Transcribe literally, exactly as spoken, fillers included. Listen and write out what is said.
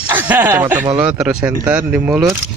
Kacamata mulut, terus senter di mulut.